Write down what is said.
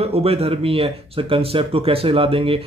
उभयधर्मी है। Sir concept को कैसे ला देंगे?